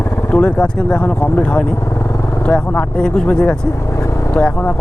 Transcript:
টোলের কাজ কিন্তু এখনও কমপ্লিট হয়নি। তো এখন 8:21 বেজে গেছে। তো এখন আর